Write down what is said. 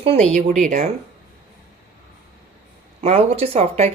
നെയ്യ് കൂടി ഇടാം. മാവ് കുറച്ച് സോഫ്റ്റായി.